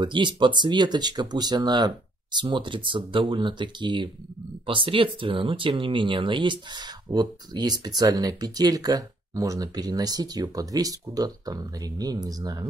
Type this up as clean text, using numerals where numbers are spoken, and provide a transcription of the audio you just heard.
Вот есть подсветочка, пусть она смотрится довольно-таки посредственно, но тем не менее она есть. Вот есть специальная петелька, можно переносить ее, подвесить куда-то там на ремень, не знаю.